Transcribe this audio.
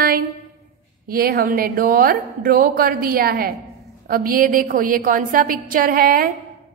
ये हमने door draw कर दिया है। अब ये देखो, ये कौन सा पिक्चर है?